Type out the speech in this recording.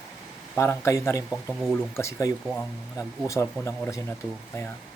Parang kayo na rin pong tumulong kasi kayo po ang nag-usal po ng orasyon na to. Kaya